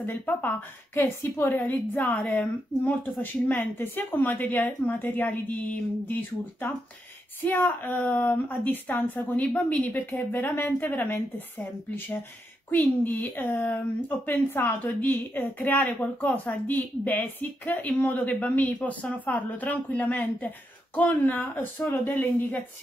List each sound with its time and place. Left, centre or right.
0.1 s a woman's voice: left
7.4 s a woman's voice: left